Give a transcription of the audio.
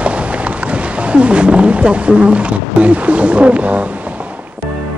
จัดมา จัดไป ครับ